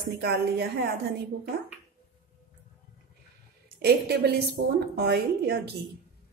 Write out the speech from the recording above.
निकाल लिया है आधा नींबू का। 1 table spoon oil या घी।